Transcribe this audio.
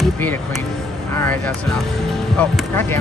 Beat it, Queen. Alright, that's enough. Oh, goddamn.